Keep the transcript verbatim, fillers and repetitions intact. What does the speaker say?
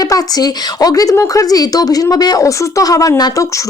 পাচ্ছি অগ্রিত মুখার্জি তো ভীষণভাবে অসুস্থ হওয়ার নাটক শুরু।